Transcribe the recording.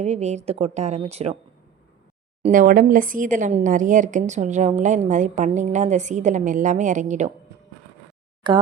வேர்த்து கொட்ட ஆரம்பிச்சிடும். இந்த உடம்புல சீதளம் நிறைய இருக்குதுன்னு சொல்கிறவங்களாம் இந்த மாதிரி பண்ணிங்கன்னா அந்த சீதளம் எல்லாமே இறங்கிடும்.